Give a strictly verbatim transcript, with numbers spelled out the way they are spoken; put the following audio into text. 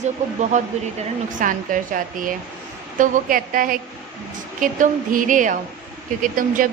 को बहुत बुरी तरह नुकसान कर जाती है। तो वो कहता है कि तुम धीरे आओ, क्योंकि तुम जब।